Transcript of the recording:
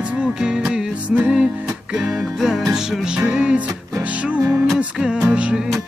Звуки весны, как дальше жить, прошу, мне скажи.